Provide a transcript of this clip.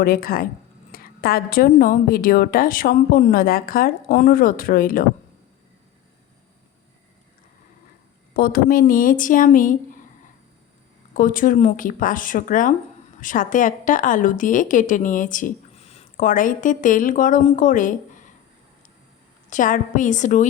করে খায়। তার জন্য ভিডিওটা সম্পূর্ণ দেখার অনুরোধ রইল। প্রথমে নিয়েছি আমি কচুরমুখী 500 গ্রাম, সাথে একটা আলু দিয়ে কেটে নিয়েছি। কড়াইতে তেল গরম করে 4 পিস রুই।